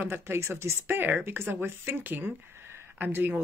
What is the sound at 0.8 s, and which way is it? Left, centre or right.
Speech, right.